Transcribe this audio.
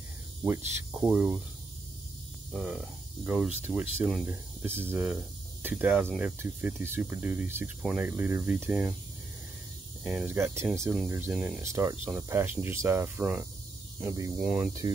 Which coil goes to which cylinder. This is a 2000 F-250 Super Duty 6.8 liter V10, and it's got 10 cylinders in it, and it starts on the passenger side front. It'll be 1, 2,